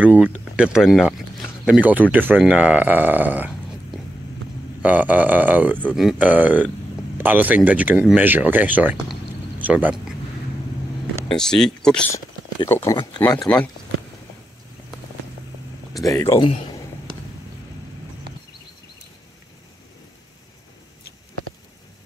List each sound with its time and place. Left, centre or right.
0.0 s speech: centre
11.2 s speech: centre
12.5 s speech: centre
16.1 s speech: centre